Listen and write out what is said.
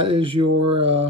That is your